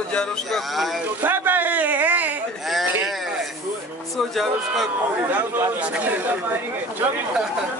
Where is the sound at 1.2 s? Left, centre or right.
Right.